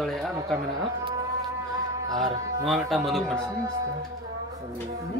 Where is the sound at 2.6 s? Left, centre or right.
Centre.